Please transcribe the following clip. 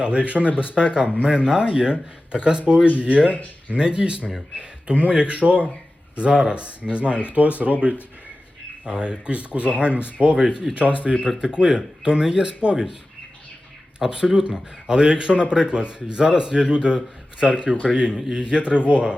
Але якщо небезпека минає, така сповідь є недійсною. Тому якщо зараз, не знаю, хтось робить якусь таку загальну сповідь і часто її практикує, то не є сповідь. Абсолютно. Але якщо, наприклад, зараз є люди в церкві України і є тривога,